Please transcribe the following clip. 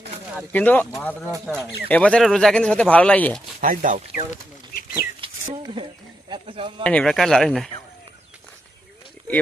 কিন্তু এবছরের রোজা কিন্তু সত্যি ভালো লাগে। হাই দাও। এবার কার না।